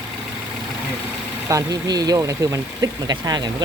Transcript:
โอเค ตอนที่พี่โยกนะคือมันตึ๊กมันกระชากไงมันก็